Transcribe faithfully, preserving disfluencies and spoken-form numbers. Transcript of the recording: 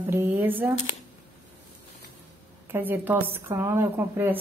Calabresa, quer dizer, toscana. Eu comprei.